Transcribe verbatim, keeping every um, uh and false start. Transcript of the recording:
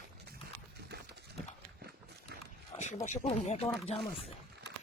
আশেপাশে কোনো নেটওয়ার্ক জাম আছে।